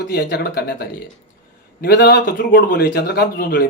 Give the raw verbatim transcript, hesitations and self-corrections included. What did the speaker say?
यांच्याकडे करण्यात आली आहे. निवेदनावर कचरू गोडबोले, चंद्रकांत जोंधळे.